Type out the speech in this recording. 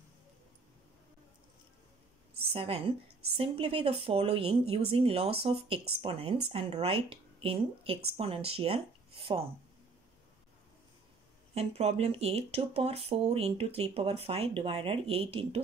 7. Simplify the following using laws of exponents and write in exponential form. And problem A, 2 power 4 into 3 power 5 divided 8 into